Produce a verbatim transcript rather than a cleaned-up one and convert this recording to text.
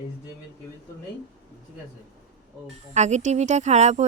HDMI কেবল তো নেই, ঠিক আছে। ও। আগে টিভিটা খারাপ।